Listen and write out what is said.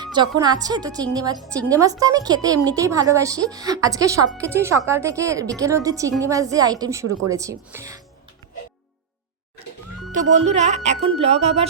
যখন আছে তো চিংড়ি মাছ তো আমি খেতে এমনিতেই ভালোবাসি। আজকে সব কিছুই সকাল থেকে বিকেল অবধি চিংড়ি মাছ দিয়ে আইটেম শুরু করেছি। তো বন্ধুরা, এখন ব্লগ আবার।